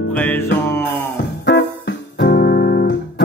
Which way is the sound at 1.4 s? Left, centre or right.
Left.